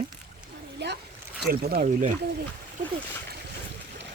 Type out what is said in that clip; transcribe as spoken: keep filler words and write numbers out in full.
അറിയില്ല. ചിലപ്പോൾ താഴൂല്ലേ? നിക്ക് നിക്ക് നിക്ക്.